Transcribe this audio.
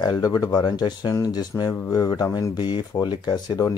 एल्डोविट 12 injection, जिसमें vitamin B, folic acid और